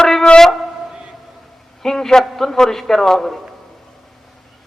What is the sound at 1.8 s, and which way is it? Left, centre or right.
A man's voice, centre.